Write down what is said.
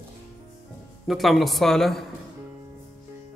نطلع من الصالة.